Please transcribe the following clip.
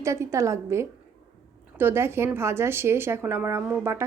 তিতা তিতা লাগবে। তো দেখেন ভাজা শেষ, এখন আমার আম্মু বাটা।